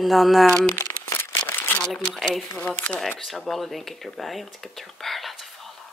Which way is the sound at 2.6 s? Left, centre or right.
Left.